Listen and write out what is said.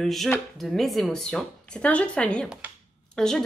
Le jeu de mes émotions. C'est un jeu de famille, un jeu